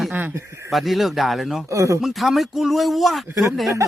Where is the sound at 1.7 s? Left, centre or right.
Right.